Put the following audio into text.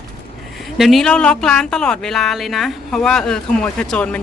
เดี๋ยวนี้เราล็อกร้านตลอดเวลาเลยนะ เพราะว่าเออขโมยขโจรมัน